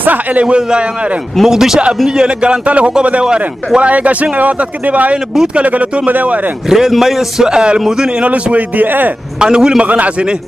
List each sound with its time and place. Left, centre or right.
0.0 s a man's voice: right
1.4 s a man's voice: centre
2.0 s a man's voice: centre
6.7 s a man's voice: centre; by 9.1 s right
9.4 s a man's voice: centre
9.8 s a man's voice: right